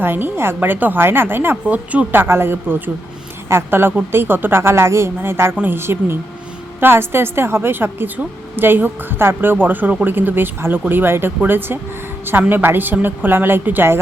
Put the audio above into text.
হয়নি, একবারে তো হয় না, তাই না? প্রচুর টাকা লাগে, প্রচুর। একতলা করতেই কত টাকা লাগে, মানে তার কোনো হিসেব নেই। তো আস্তে আস্তে হবে সব কিছু। যাই হোক, তারপরেও বড় সড়ো করে কিন্তু বেশ ভালো করেই বাড়িটা করেছে। সামনে বাড়ির সামনে খোলামেলা একটু জায়গা।